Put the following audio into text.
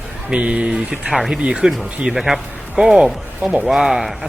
มีทิศทางที่ดีขึ้นของทีมนะครับ ก็ต้องบอกว่า